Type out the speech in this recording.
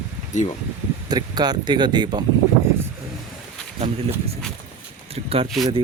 ദീപം. തൃക്കാർത്തിക ദീപം. തമിഴിൽ തൃക്കാർത്തിക ദീപം.